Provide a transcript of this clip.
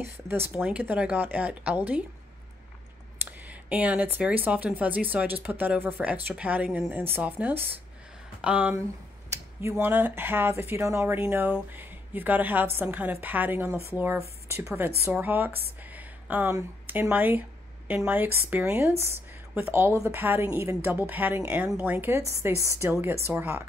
This blanket that I got at Aldi, and it's very soft and fuzzy, so I just put that over for extra padding and softness. You want to have, if you don't already know, you've got to have some kind of padding on the floor to prevent sore hocks. In my experience, with all of the padding, even double padding and blankets, they still get sore hocks.